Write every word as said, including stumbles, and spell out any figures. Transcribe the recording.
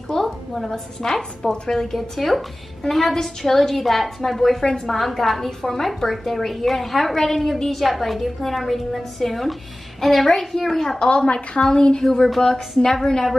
One of Us Is Next, both really good too. And I have this trilogy that my boyfriend's mom got me for my birthday right here, and I haven't read any of these yet, but I do plan on reading them soon. And then right here we have all of my Colleen Hoover books, Never Never.